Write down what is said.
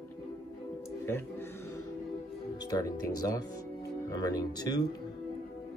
Okay, starting things off, I'm running 2.